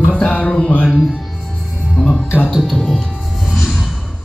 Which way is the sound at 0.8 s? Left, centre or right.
Centre.